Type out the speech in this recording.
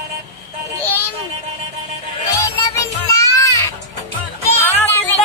Game.